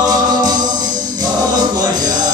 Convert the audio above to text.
Ơ Khua Yang.